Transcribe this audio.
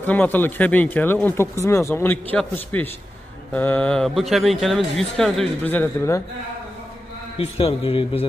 Motorli kabinkali 19 million so'm, 1265. Bu kabinkalimiz 100 km yurdi bir zaryadi bilan. 100 km yurdi bir.